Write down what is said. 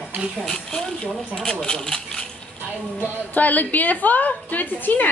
And transforms your metabolism. I love. Do I look beautiful? Do it to Tina.